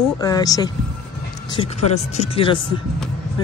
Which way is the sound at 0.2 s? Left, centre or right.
Centre.